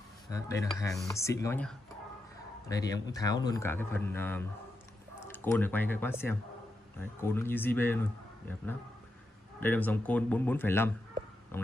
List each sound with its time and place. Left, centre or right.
0.3 s speech: centre